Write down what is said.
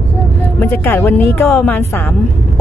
บรรยากาศวันนี้ก็ประมาณ3